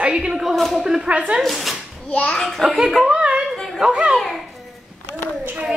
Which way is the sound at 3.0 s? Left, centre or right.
Right.